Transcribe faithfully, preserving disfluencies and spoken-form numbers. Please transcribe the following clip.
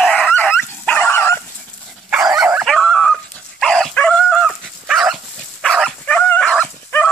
(no speech)